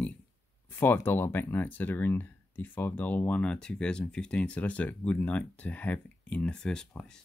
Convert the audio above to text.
The $5 banknotes that are in the $5 one are 2015, so that's a good note to have in the first place.